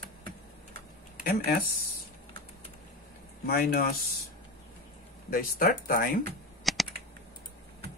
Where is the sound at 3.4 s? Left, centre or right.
Left.